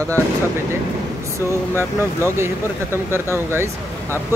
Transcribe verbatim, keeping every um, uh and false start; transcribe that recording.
ज़्यादा अच्छा बीते। सो, मैं अपना व्लॉग यहीं पर ख़त्म करता हूँ गाइज़। आपको।